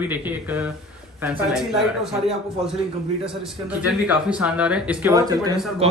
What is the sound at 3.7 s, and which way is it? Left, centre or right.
Speech, centre.